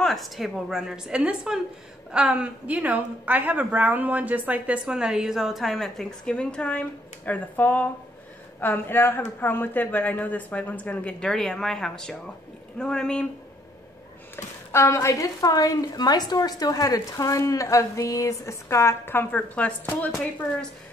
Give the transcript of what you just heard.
Table runners. And this one, you know, I have a brown one just like this one that I use all the time at Thanksgiving time or the fall. And I don't have a problem with it, but I know this white one's going to get dirty at my house, y'all. You know what I mean? I did find my store still had a ton of these Scott Comfort Plus toilet papers.